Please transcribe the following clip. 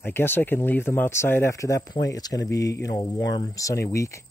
I guess I can leave them outside after that point. It's going to be, you know, a warm, sunny week.